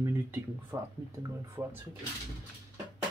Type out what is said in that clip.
Minütigen Fahrt mit dem neuen Fahrzeug.